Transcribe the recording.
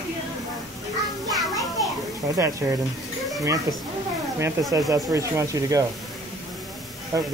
Yeah, right there. Try that, Sheridan. Samantha says that's where she wants you to go. Oh,